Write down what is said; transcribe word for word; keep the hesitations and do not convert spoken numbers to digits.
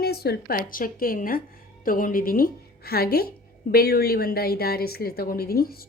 ಸ್ವಲ್ಪ ಚಕ್ಕೆಯನ್ನು ತೊಗೊಂಡಿದ್ದೀನಿ. ಹಾಗೆ ಬೆಳ್ಳುಳ್ಳಿ ಒಂದು ಐದಾರು ಎಸಳು ತೊಗೊಂಡಿದ್ದೀನಿ.